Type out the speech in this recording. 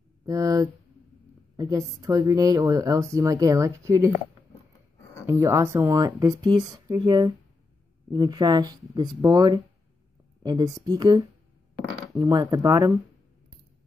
The, I guess, toy grenade, or else you might get electrocuted. And you also want this piece right here. You can trash this board and this speaker. And you want at the bottom.